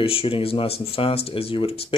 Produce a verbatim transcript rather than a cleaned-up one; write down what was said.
Shooting is nice and fast, as you would expect.